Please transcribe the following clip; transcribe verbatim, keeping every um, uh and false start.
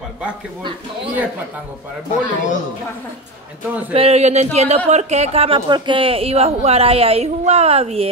Para el básquetbol y es patango para el voleibol. Entonces, pero yo no entiendo por qué, cama, porque iba a jugar ahí, ahí jugaba bien.